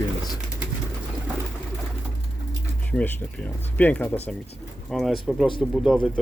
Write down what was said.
Pieniądze. Śmieszne pieniądze. Piękna ta samica. Ona jest po prostu budowy, to